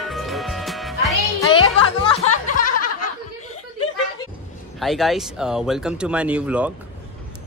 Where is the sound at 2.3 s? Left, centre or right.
Left.